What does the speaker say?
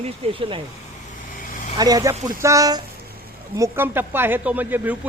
Station आहे आणि ह्याच्या पुढचा मुक्काम टप्पा आहे तो म्हणजे भिवपुरी.